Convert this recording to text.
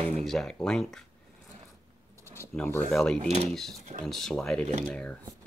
Same exact length, number of LEDs, and slide it in there.